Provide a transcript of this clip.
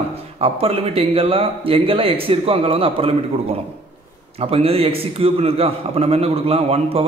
Upper limit எங்கெல்லாம் X இருக்கோ அங்கெல்லாம் வந்து அப்பர் லிமிட் கொடுக்கணும். அப்போ இங்கே வந்து எக்ஸ் கியூப்னு இருக்கா? அப்போ நம்ம என்ன கொடுக்கலாம்? 1 பவர்.